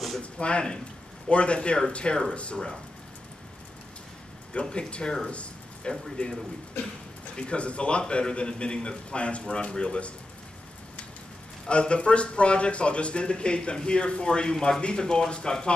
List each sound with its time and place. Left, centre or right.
0.2 s speech: left
4.6 s speech: left
5.3 s a sound: left
6.2 s speech: left
11.7 s speech: left